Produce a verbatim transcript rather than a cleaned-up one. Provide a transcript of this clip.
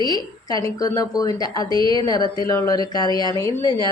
കണിക്കൊന്ന പൂവിന്റെ അതേ നിറത്തിലുള്ളൊരു കറിയാണ് ഇന്ന് ഞാൻ.